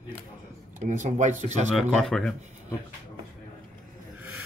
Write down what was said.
And then some white success It's on the card comes out. for him. Look.